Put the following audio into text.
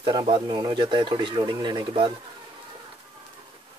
तरह बाद में ऑन हो जाता है थोड़ी सी लोडिंग लेने के बाद।